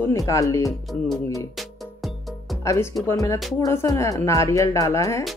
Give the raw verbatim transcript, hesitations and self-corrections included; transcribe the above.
निकाल ले लूँगी। अब इसके ऊपर मैंने थोड़ा सा नारियल डाला है।